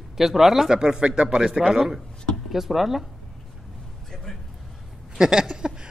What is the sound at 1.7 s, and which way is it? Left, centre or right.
Speech, centre.